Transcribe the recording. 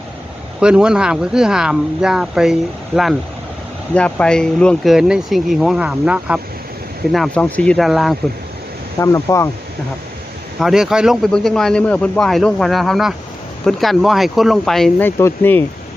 เพิ่นหวงห้ามก็คือห้ามอย่าไปลั่น อย่าไปล่วงเกินในสิ่งที่หวงห้ามนะครับ เป็นน้ำสองสีอยู่ด้านล่างพุ่น ลำน้ำพองนะครับ เอาเดี๋ยวค่อยลงไปเบิ่งจักหน่อยในเมื่อเพิ่นบ่ให้ลงไปนะครับเนาะ เพิ่นกั้นบ่ให้คนลงไปในจุดนี้